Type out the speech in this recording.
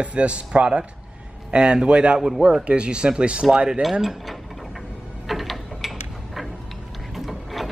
This product. And the way that would work is you simply slide it in.